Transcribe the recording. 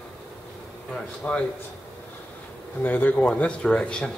Nice lights. And they're going this direction.